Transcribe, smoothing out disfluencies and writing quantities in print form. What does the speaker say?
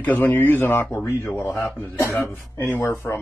Because when you're using Aqua Regia, what will happen is if you have anywhere from